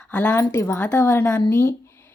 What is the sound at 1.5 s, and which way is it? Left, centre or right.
Speech, left.